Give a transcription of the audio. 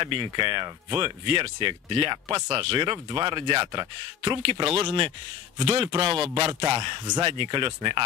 Слабенькая в версиях для пассажиров, два радиатора. Трубки проложены вдоль правого борта в задней колесной.